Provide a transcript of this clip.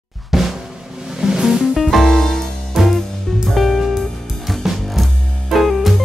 (no speech)